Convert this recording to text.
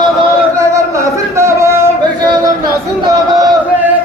പ്രതിഷേധ സിന്ദാബാദ്. പ്രതിഷേധ സിന്ദാബാദ്.